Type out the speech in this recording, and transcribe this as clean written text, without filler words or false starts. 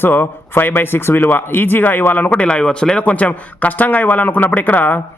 5/6 విలువ ఈజీగా ఇవ్వాలనుకుంటే ఇలా ఇవ్వచ్చు, లేదా కొంచెం కష్టంగా ఇవ్వాలనుకున్నప్పుడు ఇక్కడ.